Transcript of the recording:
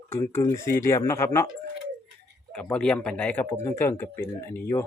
กึ่งกึ่งสี่เหลี่ยมเนาะครับเนาะ กับบ่เหลี่ยมปานใดครับผมเทิงๆก็เป็นอันนี้อยู่